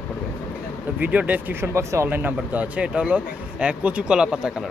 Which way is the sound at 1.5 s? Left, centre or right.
Right.